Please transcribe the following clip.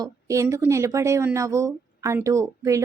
ఎందుకు నిలబడే ఉన్నావు అంటూ వీళ్ళు.